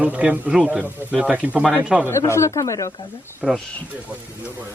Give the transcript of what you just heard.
Żółtkiem, żółtym, takim pomarańczowym prawie. Proszę do kamery okazać. Proszę.